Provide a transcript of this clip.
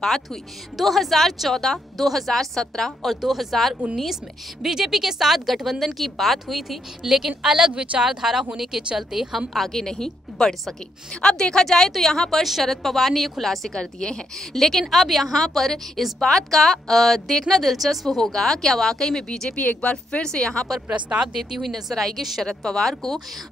बात हुई। 2014, 2017 और 2019 में बीजेपी के साथ गठबंधन की बात हुई थी, लेकिन अलग विचारधारा होने के चलते हम आगे नहीं बढ़ सके। अब देखा जाए तो यहाँ पर शरद पवार ने ये खुलासे कर दिए हैं, लेकिन अब यहाँ पर इस बात का देखना दिलचस्प होगा क्या वाकई में बीजेपी एक बार फिर से यहाँ पर प्रस्ताव देती हुई नजर आएगी शरद पवार को।